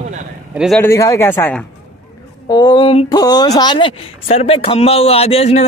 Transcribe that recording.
Result दिखाओ कैसा आया। ओम फो साले सर पे खंबा हुआ दिया इसने।